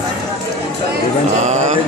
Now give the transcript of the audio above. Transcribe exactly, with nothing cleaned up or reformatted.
Ah.